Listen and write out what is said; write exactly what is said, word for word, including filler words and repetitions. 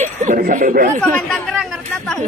Dari sambil gua. Pemain Tangerang harus datang.